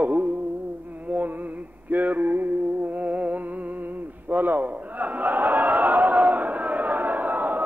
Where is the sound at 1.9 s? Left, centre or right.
Right.